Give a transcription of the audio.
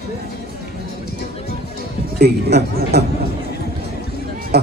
1 1 1.